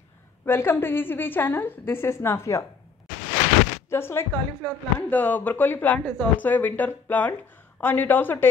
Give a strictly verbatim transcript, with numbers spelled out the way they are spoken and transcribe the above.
Welcome to Easy Bee channel. This is Nafia. Just like cauliflower plant, the broccoli plant is also a winter plant, and it also takes